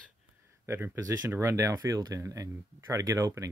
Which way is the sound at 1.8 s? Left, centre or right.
Right.